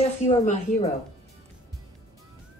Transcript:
Jeff, you are my hero.